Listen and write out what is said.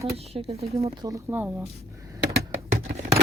Şu şekilde yumurtalıklar var.